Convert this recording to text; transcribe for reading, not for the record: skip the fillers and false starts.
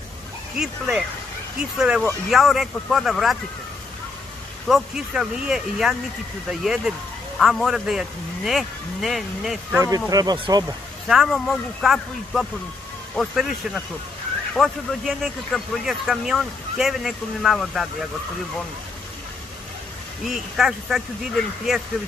Kifle, kisele, ja rekao to da vratite. To kisel nije i ja niti ću da jedem, a mora da jedem. Ne, ne, ne, samo Tebi treba soba. Samo mogu kafu i toplu. Ostaviše na klupu. Posle dođe nekakav prođe kamion, keve neko mi malo dade, ja ga ostavio u bolnicu. I kaže, sad ću da idem pljeskavicu.